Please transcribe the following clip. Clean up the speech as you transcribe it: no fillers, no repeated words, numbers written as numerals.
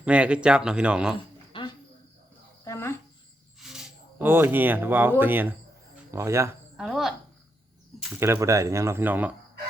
แม่คือจับเนาะพี่น้องเนาะ อ่ะ กลับมา โอ้ยเฮียบ่เอาตัวเฮียนะ บ่เอายะ เอาโลด มันก็เลยบ่ได้เดี๋ยวยังเนาะพี่น้องเนาะ